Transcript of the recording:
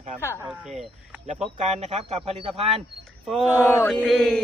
ครับ ค่ะ โอเค แล้วพบกันนะครับกับผลิตภัณฑ์โฟ โฟที